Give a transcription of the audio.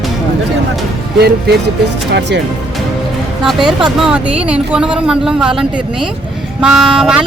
పేరు చెప్పేసి స్టార్ట్ చేయండి. నా పేరు పద్మావతి, నేను కూనవరం మండలం వాలంటీర్ని. మా